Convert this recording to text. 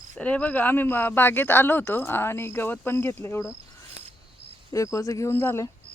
तर हे बघा, आम्ही बागेत आलो होतो आणि गवत पण घेतलं एवढं. एक वजं घेऊन झाले.